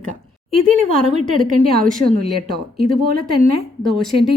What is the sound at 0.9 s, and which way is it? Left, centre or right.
A woman's voice, centre.